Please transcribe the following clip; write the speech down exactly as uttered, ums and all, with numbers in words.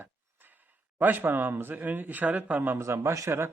Baş parmağımızı ön işaret parmağımızdan başlayarak.